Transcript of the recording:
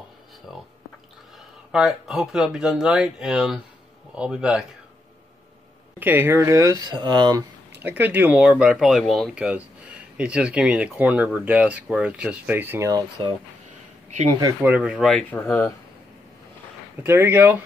So, alright, hopefully I'll be done tonight, and I'll be back. Okay, here it is. I could do more, but I probably won't because it's just giving me the corner of her desk where it's just facing out, so she can pick whatever's right for her. But there you go.